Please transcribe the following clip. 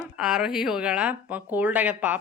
Aarohi ಹೋಗಳ, cold ಆಗ್ಯದ ಪಾಪ.